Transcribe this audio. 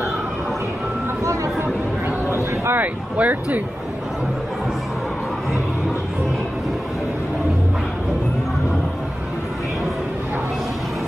All right, where to?